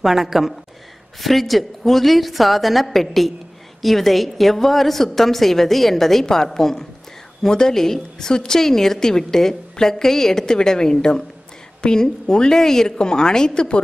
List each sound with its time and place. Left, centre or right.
0.0 s a woman's voice: centre